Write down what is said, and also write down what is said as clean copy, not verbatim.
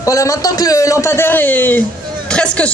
Voilà, maintenant que le lampadaire est presque